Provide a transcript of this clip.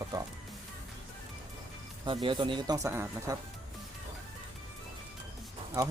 ประกอบ ผ้าเบี้ยวตัวนี้ก็ต้องสะอาดนะครับ เอา